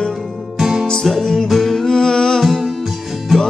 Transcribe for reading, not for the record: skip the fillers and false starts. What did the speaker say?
Sân bước.